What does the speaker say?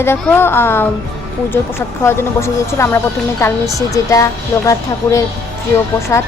দেখো পুজোর প্রসাদ খাওয়ার জন্য বসে গিয়েছিলো। আমরা প্রথমে তালমিশ্রি, যেটা লোকনাথ ঠাকুরের প্রিয় প্রসাদ,